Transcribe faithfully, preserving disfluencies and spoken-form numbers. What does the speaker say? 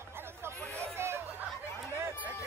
A los japoneses.